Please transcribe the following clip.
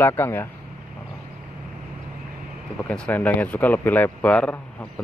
Belakang ya. Di bagian selendangnya juga lebih lebar.